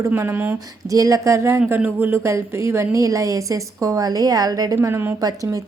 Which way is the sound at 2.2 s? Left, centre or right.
Right.